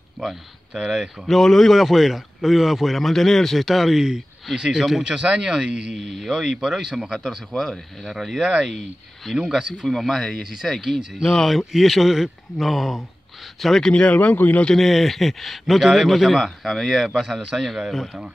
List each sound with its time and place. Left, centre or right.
0.2 s speech: centre
1.2 s speech: centre
1.8 s speech: centre
5.9 s speech: centre
6.3 s speech: centre
7.2 s speech: centre
10.4 s speech: centre
13.8 s speech: left
14.3 s speech: left
14.8 s speech: centre